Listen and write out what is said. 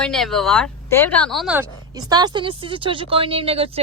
Oyun evi var. Devran, Onur, isterseniz sizi çocuk oyun evine götürelim.